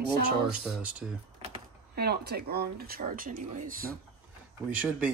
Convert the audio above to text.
We'll charge those too. They don't take long to charge anyways. Nope. We should be